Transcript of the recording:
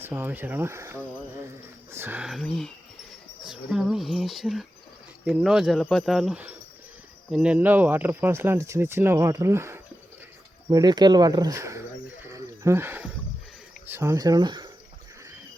స్వామి శరణం, స్వామి స్వామి శరణం. ఎన్నో జలపాతాలు, ఎన్నెన్నో వాటర్ ఫాల్స్ లాంటి చిన్న చిన్న వాటర్లు, మెడికల్ వాటర్. స్వామి శరణం.